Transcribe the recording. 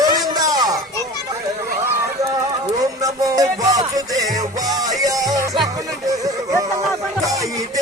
గోవింద. ఓం నమో వాసుదేవాయ.